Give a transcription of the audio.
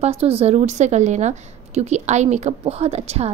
पास तो ज़रूर से कर लेना, क्योंकि आई मेकअप बहुत अच्छा।